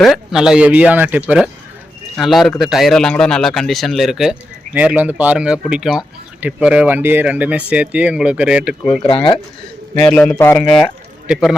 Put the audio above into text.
நல்லா ஹெவியான டிப்பரு, நல்லா இருக்குது. டயரெல்லாம் கூட நல்லா கண்டிஷனில் இருக்குது. நேரில் வந்து பாருங்கள், பிடிக்கும். டிப்பரு வண்டியை ரெண்டுமே சேர்த்து உங்களுக்கு ரேட்டுக்கு கொடுக்குறாங்க. நேரில் வந்து பாருங்கள். டிப்பர்.